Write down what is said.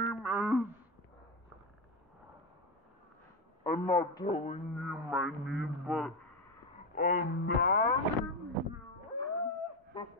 Name is... I'm not telling you my name, but a man in here.